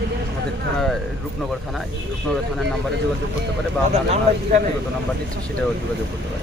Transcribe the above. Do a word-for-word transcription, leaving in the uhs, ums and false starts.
আমাদের থানা রূপনগর থানায়, রূপনগর থানার নাম্বারে যোগাযোগ করতে পারে বা আমার ব্যক্তিগত নাম্বার দিচ্ছি, সেটাও যোগাযোগ করতে পারে।